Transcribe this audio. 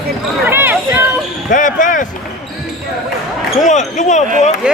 Bad pass. Come on, boy.